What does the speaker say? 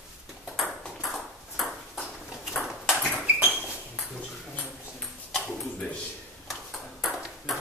9-5.